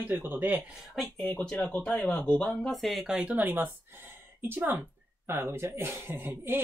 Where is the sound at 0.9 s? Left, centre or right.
Centre.